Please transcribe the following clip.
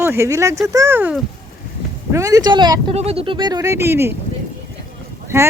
Heavy লাগছে তো। রুমিদি চলো, একটা রুমে দুটো বেড ওটাই নিয়ে নি। হ্যাঁ।